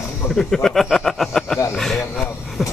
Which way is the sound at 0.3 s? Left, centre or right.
Centre.